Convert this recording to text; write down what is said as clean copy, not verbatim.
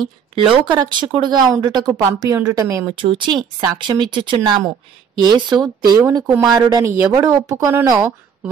లోకరక్షకుడుగా ఉండుటకు పంపియుండుట మేము చూచి సాక్ష్యమిచ్చుచున్నాము. యేసు దేవుని కుమారుడని ఎవడు ఒప్పుకొనునో.